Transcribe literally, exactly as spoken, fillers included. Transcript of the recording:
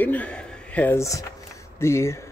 Has the